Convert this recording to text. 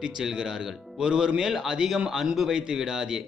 செல்கிறார்கள். ஒருவர் மேல் அதிகம் அன்பு வைத்து விடாதே.